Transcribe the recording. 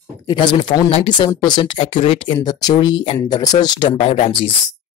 It has been found 97% accurate in the theory and the research done by Ramses.